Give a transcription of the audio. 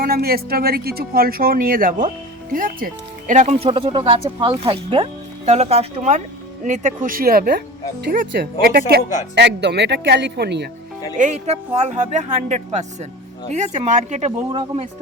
এখন আমি স্ট্রবেরি কিছু ফল সহ নিয়ে যাব, ঠিক আছে? এরকম ছোট ছোট গাছে ফল থাকবে, তাহলে কাস্টমার নিতে খুশি হবে, ঠিক আছে? এটা একদম, এটা ক্যালিফোর্নিয়া, এইটা ফল হবে 100%, ঠিক আছে? মার্কেটে বহু রকম।